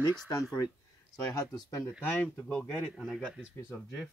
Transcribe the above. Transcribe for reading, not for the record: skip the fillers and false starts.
Stand for it. So I had to spend the time to go get it, and I got this piece of drift.